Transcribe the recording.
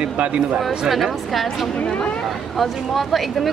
दिनुभएको छ। नमस्कार सम्पूर्णमा। हजुर, म त एकदमै।